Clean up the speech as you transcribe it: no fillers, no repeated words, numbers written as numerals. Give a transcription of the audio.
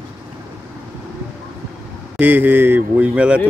হে হে, বইমেলা তো।